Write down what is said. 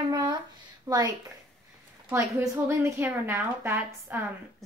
Camera, like who's holding the camera now? That's